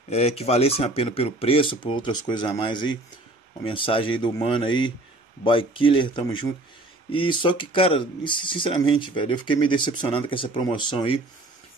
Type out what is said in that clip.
Que valessem a pena pelo preço, por outras coisas a mais aí. Uma mensagem aí do mano aí, Boy Killer, tamo junto. E só que, cara, sinceramente, velho, eu fiquei meio decepcionado com essa promoção aí.